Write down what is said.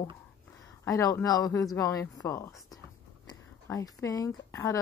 I don't know who's going first. I think out